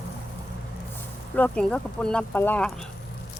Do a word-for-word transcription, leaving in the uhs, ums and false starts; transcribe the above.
ลวกกินก็ข้าวปุ้นน้ำปลาร้า